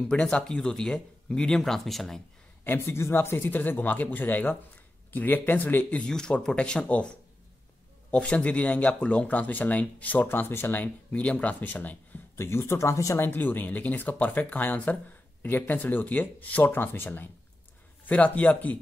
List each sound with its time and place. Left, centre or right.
0.1 s speech: centre
2.6 s speech: left
12.4 s speech: left
13.2 s speech: left